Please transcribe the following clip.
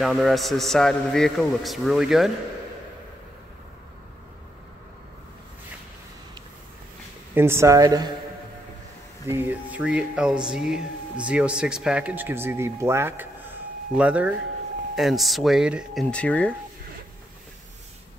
Down the rest of the side of the vehicle looks really good. Inside, the 3LZ Z06 package gives you the black leather and suede interior.